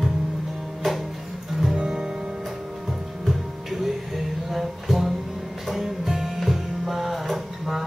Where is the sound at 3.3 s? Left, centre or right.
Centre.